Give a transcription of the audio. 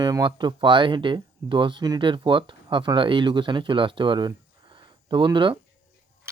মাত্র পায়ে হেঁটে 10 মিনিটের পথ আপনারা এই লোকেশানে চলে আসতে পারবেন। তো বন্ধুরা।